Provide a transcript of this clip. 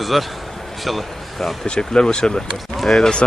Var. İnşallah. Tamam, teşekkürler, başarılar. Evet Hasan.